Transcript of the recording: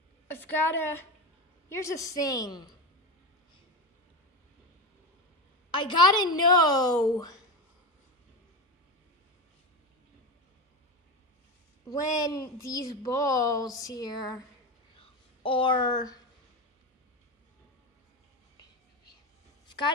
Here's the thing. I gotta know when these balls here are, I've got